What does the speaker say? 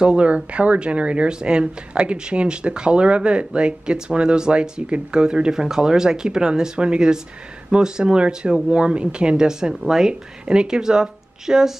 Solar power generators, and I could change the color of it. Like, it's one of those lights you could go through different colors. I keep it on this one because it's most similar to a warm incandescent light, and it gives off just